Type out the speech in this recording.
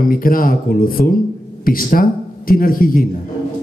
Μικρά ακολουθούν πιστά την αρχηγίνα.